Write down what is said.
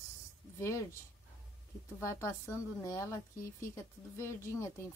Verde, que tu vai passando nela aqui e fica tudo verdinha. Tem.